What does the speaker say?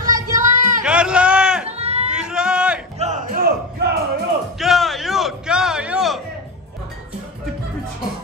Karle! Vyhraj! Kájo, Kájo! Kájo, Kájo! Ty pičo.